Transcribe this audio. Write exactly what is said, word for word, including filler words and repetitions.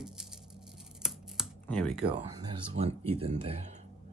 Here we go. There's one Eden there.